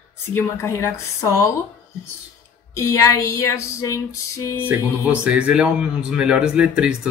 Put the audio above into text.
Seguir uma carreira solo. Isso. E aí a gente... Segundo vocês, ele é um dos melhores letristas.